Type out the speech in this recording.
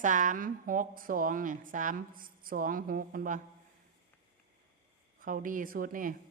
362เนี่ย326มันบ่ เขาดีสุดนี่